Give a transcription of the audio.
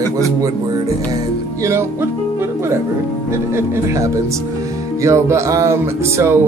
It was Woodward, and you know, whatever. It happens. Yo, but so.